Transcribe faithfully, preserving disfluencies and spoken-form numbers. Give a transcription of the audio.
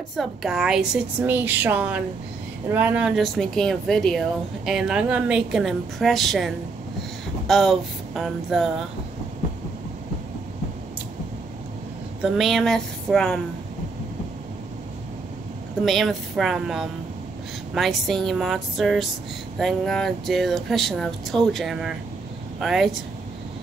What's up, guys? It's me, Sean, and right now I'm just making a video, and I'm gonna make an impression of um the the mammoth from the mammoth from um My Singing Monsters. Then I'm gonna do the impression of Toe Jammer. Alright?